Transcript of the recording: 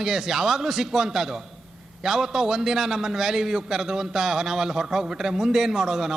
ಯಾವಾಗಲೂ ಸಿಕ್ಕುವಂಥದ್ದು. ಯಾವತ್ತೋ ಒಂದಿನ ನಮ್ಮನ್ನು ವ್ಯಾಲಿ ವ್ಯೂ ಕರೆದ್ರು ಅಂತ ನಾವು ಅಲ್ಲಿ ಹೊರಟೋಗ್ಬಿಟ್ರೆ ಮುಂದೇನು ಮಾಡೋದು ನಾವು?